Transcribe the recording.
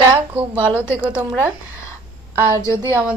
খুব ভালো থেকো তোমরা। আর যদি আমাদের